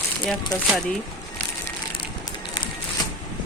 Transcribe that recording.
এই একটা শাড়ি।